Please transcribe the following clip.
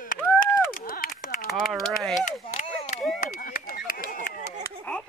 All right.